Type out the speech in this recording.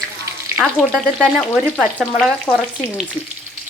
ആ കൂട്ടത്തിൽ തന്നെ ഒരു പച്ചമുളക്, കുറച്ച് ഇഞ്ചി.